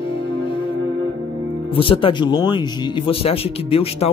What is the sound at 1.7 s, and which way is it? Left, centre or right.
Speech, centre.